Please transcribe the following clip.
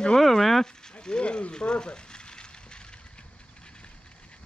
Glue, man. Yeah, perfect.